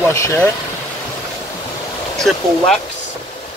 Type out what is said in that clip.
Wash, yeah? Triple wax.